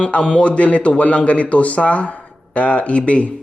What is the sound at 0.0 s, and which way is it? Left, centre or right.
A man's voice, left.